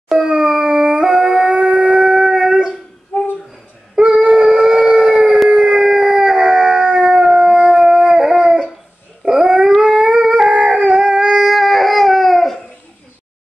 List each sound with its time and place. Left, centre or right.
0.2 s howl: centre
4.0 s a sound: right
4.4 s howl: centre
8.4 s dog: centre
10.5 s howl: right
11.4 s dog: centre